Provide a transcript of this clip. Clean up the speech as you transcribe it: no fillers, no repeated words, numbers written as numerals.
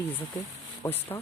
Різати ось так.